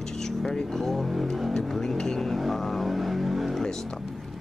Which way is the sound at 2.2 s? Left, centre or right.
Centre.